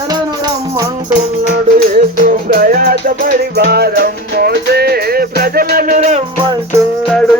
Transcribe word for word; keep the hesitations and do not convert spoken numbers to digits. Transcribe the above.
రమ్మంటున్నాడు యేసు. ప్రయాసపడి భారం మోసే ప్రజలను రమ్మంటున్నాడు.